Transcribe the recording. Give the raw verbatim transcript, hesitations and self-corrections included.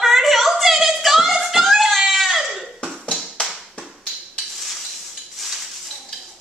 Hilton is going to Storyland!